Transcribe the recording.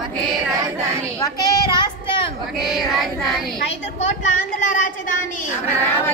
ఒకే రాజధాని, ఒకే రాష్ట్రం, ఒకే రాజధాని, 5 కోట్ల ఆంధ్రుల రాజధాని.